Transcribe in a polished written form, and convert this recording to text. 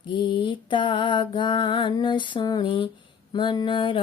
ગીતા ગાન સુણી મન.